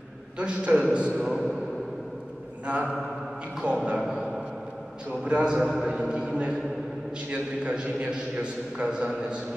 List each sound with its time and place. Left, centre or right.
0.4 s a man's voice: right
2.6 s a man's voice: right
4.0 s speech: centre
5.2 s a man's voice: centre